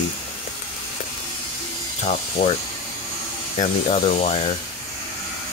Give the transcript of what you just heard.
Top port and the other wire.